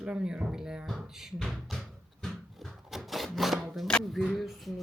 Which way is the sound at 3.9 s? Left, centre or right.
Centre.